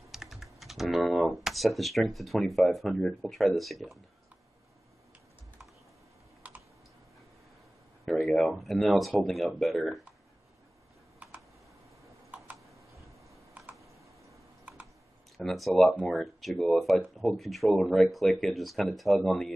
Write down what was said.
And then I'll set the strength to 2500. We'll try this again. There we go. And now it's holding up better. And that's a lot more jiggle. If I hold control and right click and just kind of tug on the